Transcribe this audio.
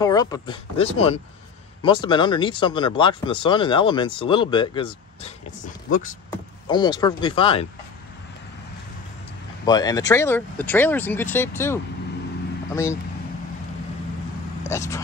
Tore up, but this one must have been underneath something or blocked from the sun and elements a little bit, because it looks almost perfectly fine. But, and the trailer's in good shape too. I mean, that's